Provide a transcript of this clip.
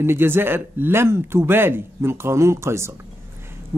أن الجزائر لم تبالي من قانون قيصر.